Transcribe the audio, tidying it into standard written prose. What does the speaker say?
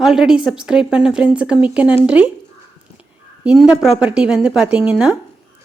Already subscribe பண்ண ஃப்ரெண்ட்ஸுக்கு மிக்க நன்றி. இந்த ப்ராப்பர்ட்டி வந்து பார்த்திங்கன்னா